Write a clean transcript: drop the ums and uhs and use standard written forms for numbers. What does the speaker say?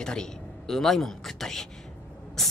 たり、うまいもん食ったり。